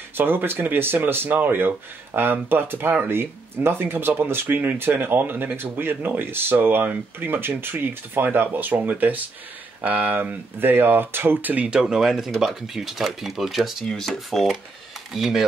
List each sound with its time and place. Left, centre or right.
0.2 s speech: right
11.7 s speech: centre
13.8 s speech: centre